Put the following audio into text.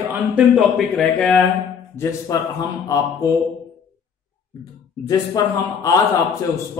अंतिम टॉपिक रह गया है जिस पर हम आज आपसे उस